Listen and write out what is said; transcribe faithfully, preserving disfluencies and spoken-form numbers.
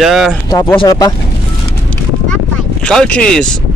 Yeah. Tapos ano pa? Cow cheese.